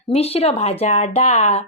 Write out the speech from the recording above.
मिश्र भाज्या, डाळ.